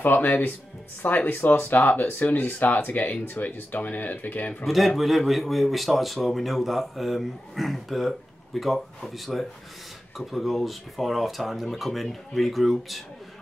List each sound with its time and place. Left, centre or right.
0.0 s speech: left
4.6 s speech: centre